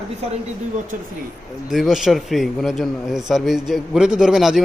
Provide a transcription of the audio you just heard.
Service warranty 2 বছর free. 2 বছর free গুণের জন্য সার্ভিস। ঘুরে তো ধরবেন আজীবন।